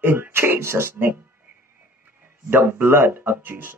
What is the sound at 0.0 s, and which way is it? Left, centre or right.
Speech, right.